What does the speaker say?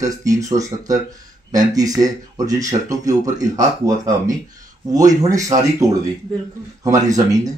370, 35 और जिन शर्तों के ऊपर इल्हाक हुआ था अम्मी, वो इन्होंने सारी तोड़ दी। हमारी जमीन।